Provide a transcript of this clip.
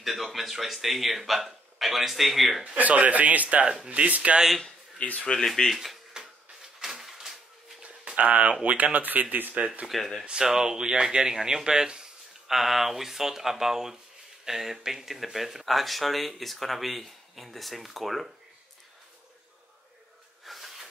The documents try to stay here, but I'm going to stay here. So the thing is that this guy is really big. We cannot fit this bed together. So we are getting a new bed. We thought about painting the bedroom. Actually, it's going to be in the same color.